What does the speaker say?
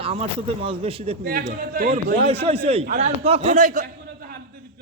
আমার সাথে মাছ বেশি দেখবি, তোর বয়স হয়েছে। আর আমি কখনোই।